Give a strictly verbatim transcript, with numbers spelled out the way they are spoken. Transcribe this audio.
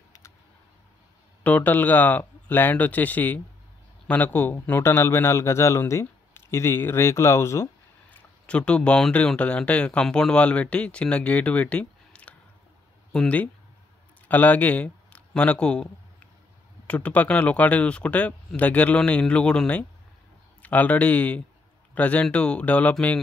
టోటల్గా ల్యాండ్ వచ్చేసి మనకు నూట నలభై నాలుగు గజాలు ఉంది. ఇది రేకుల హౌజు. చుట్టూ బౌండరీ ఉంటుంది, అంటే కాంపౌండ్ వాల్ పెట్టి చిన్న గేటు పెట్టి ఉంది. అలాగే మనకు చుట్టుపక్కల లొకాలిటీ చూసుకుంటే దగ్గరలోనే ఇండ్లు కూడా ఉన్నాయి. Already present development.